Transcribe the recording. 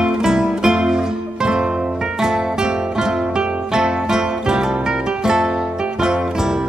(no speech)